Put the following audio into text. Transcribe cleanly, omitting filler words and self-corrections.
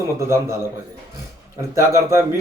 मतदान झालं पाहिजे आणि त्याकरता मी.